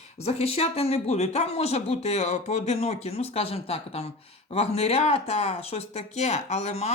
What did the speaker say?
Захищати не будуть. Там може бути поодинокі, ну, скажімо так, там вагнерята, щось таке, але.